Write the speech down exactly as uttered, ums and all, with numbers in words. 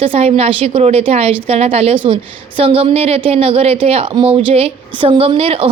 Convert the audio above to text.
साहेब Nashik road येथे आयोजित करण्यात आले असून संगमनेर येथे नगर येथे मौजे संगमनेर.